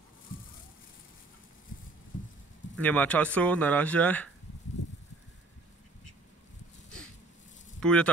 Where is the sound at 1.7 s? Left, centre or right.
Left.